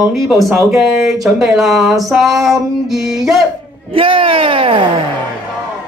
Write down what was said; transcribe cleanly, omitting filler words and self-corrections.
呢部手機，準備啦，3、2、1。耶！